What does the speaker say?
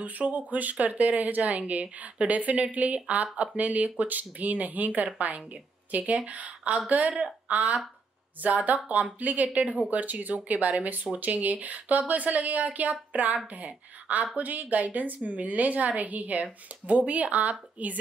दूसरों को खुश करते रह जाएंगे तो डेफिनेटली आप अपने लिए कुछ भी नहीं कर पाएंगे, ठीक है। अगर आप ज़्यादा कॉम्प्लिकेटेड होकर चीज़ों के बारे में सोचेंगे तो आपको ऐसा लगेगा कि आप ट्रैप्ड हैं। आपको जो ये गाइडेंस मिलने जा रही है वो भी आप